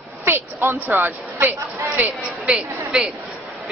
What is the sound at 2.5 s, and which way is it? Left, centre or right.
Speech, centre.